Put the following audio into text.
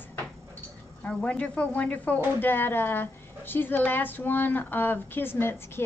Our wonderful, wonderful Odetta. She's the last one of Kismet's kids.